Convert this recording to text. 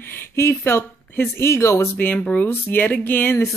He felt his ego was being bruised yet again. This